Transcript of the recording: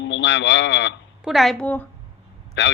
บ่มาบ่ ผู้ใดปู่ สาว